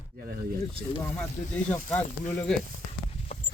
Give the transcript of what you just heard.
জায়গায় হয়ে যাচ্ছে। আমার তো এইসব কাজগুলো লোকে।